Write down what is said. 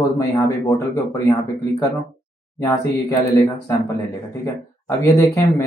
मैं यहाँ पे बोतल के ऊपर यहाँ पे क्लिक कर रहा हूँ, यहाँ से ये क्या ले लेगा, सैंपल ले लेगा, ठीक है। अब ये देखें।